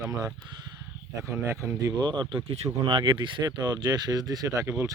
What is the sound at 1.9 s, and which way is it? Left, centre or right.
Speech, right.